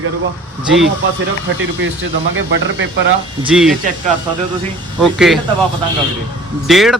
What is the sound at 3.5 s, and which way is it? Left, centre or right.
Speech, centre.